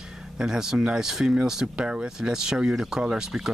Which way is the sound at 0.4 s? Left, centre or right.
Centre.